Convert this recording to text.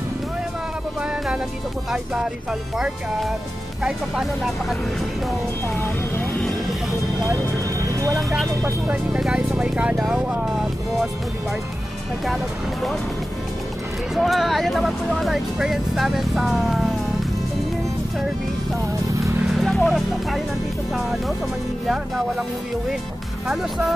So ayan mga kababayan, nandito po tayo sa Rizal Park at kahit pa paano napakalinis dito sa ano, no, dito sa Rizal. Hindi walang ganong basura, hindi kagaya sa Maykalaw at Roxas Boulevard. Nagkalat po doon. Okay, so ayan naman po yung experience namin sa community service. Ilang oras na tayo nandito sa Manila na walang uwi-uwi. Halos